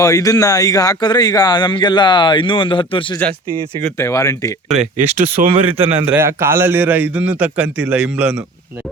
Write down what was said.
ಇದನ್ನ ಈಗ ಹಾಕಿದ್ರೆ ಈಗ ನಮ್ಗೆಲ್ಲ ಇನ್ನೂ ಒಂದು 10 ವರ್ಷ ಜಾಸ್ತಿ ಸಿಗುತ್ತೆ ವಾರಂಟಿ. ಎಷ್ಟು ಸೋಂಬೇರಿತನ ಅಂದ್ರೆ ಆ ಕಾಲಲ್ಲಿರೋ ಇದನ್ನು ತಕ್ಕಂತಿಲ್ಲ ಇಂಬ್ಳನು.